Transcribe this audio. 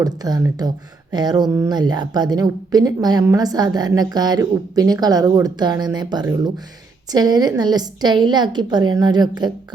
കൊടുത്തതാണ് കേട്ടോ, വേറെ ഒന്നുമല്ല. അപ്പം അതിന് ഉപ്പിന് നമ്മളെ സാധാരണക്കാർ ഉപ്പിന് കളറ് കൊടുത്താണെന്നേ പറയുള്ളൂ. ചിലർ നല്ല സ്റ്റൈലാക്കി പറയണവരൊക്കെ.